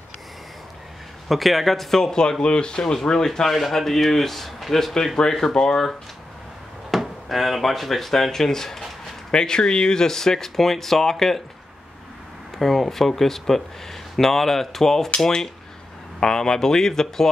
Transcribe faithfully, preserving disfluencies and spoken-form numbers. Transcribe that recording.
Okay, I got the fill plug loose. It was really tight. I had to use this big breaker bar and a bunch of extensions. Make sure you use a six point socket. Probably won't focus, but not a twelve point. Um, I believe the plug